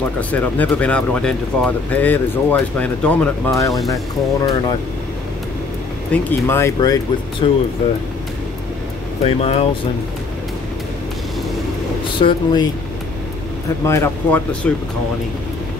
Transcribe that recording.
Like I said, I've never been able to identify the pair. There's always been a dominant male in that corner, and I think he may breed with two of the females, and certainly have made up quite the supercolony.